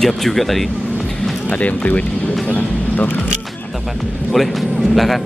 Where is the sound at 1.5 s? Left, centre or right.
Left.